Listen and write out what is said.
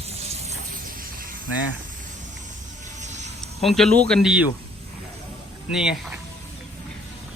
นะ คงจะรู้กันดีอยู่ นี่ไง